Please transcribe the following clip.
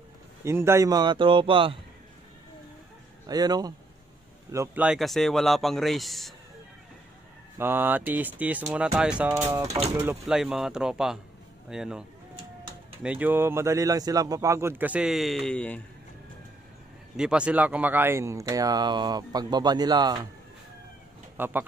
Inday mga tropa. Ayan oh. Low fly kasi wala pang race. Mga tiis-tiis muna tayo sa pagluluplay mga tropa. Ayan oh. Medyo madali lang silang mapagod kasi di pa sila kumakain. Kaya pagbaba nila.